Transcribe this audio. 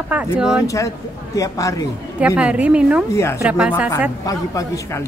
Pak John? Saya tiap hari. Tiap hari minum? Iya, berapa saset? Pagi-pagi sekali.